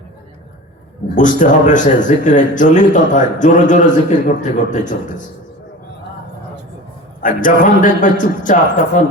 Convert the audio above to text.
বুঝতে হবে সে জিকিরে জলি তথা জোরে জোরে জিকির করতে করতে চলতেছে। আর যখন দেখবে চুপচাপ, তখন।